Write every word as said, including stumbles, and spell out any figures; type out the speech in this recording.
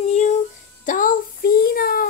New Dolphino.